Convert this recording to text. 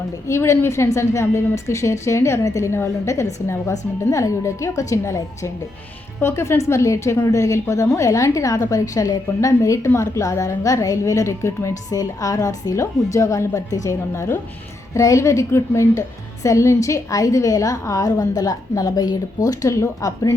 ఈ వీడియోని మీ friends and family మెంబర్స్కి షేర్ చేయండి. ఎవరైనా తెలియని వాళ్ళు ఉంటే తెలుసుకునే అవకాశం ఉంటుంది. అలాగే వీడియోకి ఒక చిన్న లైక్ చేయండి. ఓకే ఫ్రెండ్స్, మరి లేట్ చేయకుండా వీడియోకి వెళ్ళిపోదాము. ఎలాంటి రాత పరీక్ష లేకుండా మెరిట్ మార్కుల ఆధారంగా రైల్వేలో రిక్రూట్మెంట్ సెల్ ఆర్ఆర్సీలో ఉద్యోగాలను భర్తీ చేయనున్నారు. Railway recruitment cell నుంచి 5647 పోస్టుల్లో.